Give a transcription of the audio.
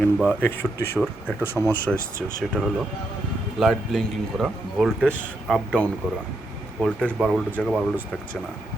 বা 6100-র একটা সমস্যা এসছে, সেটা হলো লাইট ব্লিঙ্কিং করা, voltage up down করা, ভোল্টেজ 12 ভোল্টের জায়গায় 12 ভোল্টেজ থাকছে না।